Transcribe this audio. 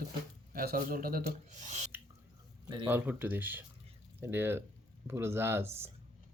একটু এসার জলটা দে তো। অল্প একটু দিস, এটা পুরো জাহাজ।